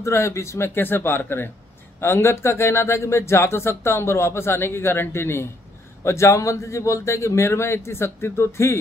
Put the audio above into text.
है बीच में, कैसे पार करें। अंगद का कहना था कि मैं जा तो सकता हूं पर वापस आने की गारंटी नहीं है। और जामवंत जी बोलते हैं कि मेरे में इतनी शक्ति तो थी।